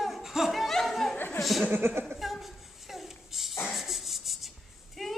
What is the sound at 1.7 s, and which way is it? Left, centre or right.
Speech, right.